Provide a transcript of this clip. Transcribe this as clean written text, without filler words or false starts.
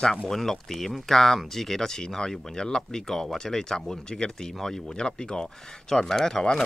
集滿6點加唔知幾多錢可以換一粒呢個，或者你集滿唔知幾多點可以換一粒呢個。再唔係呢，台灣。